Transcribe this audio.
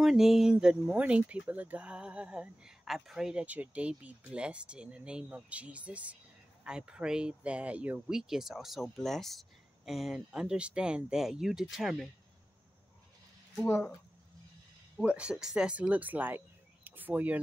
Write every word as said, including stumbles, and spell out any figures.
Morning, good morning, people of God. I pray that your day be blessed in the name of Jesus. I pray that your week is also blessed, and understand that you determine what, what success looks like for your